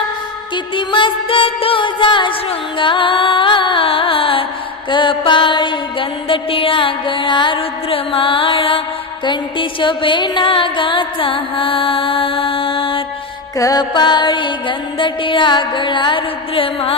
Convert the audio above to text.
किती मस्त तुझा शृंगार. कपाळी गंध टिळा, गळा रुद्रमाळा, कंठी शोभे नागाचा हार. कपाळी गंध टिळा, गळा रुद्रमाळा.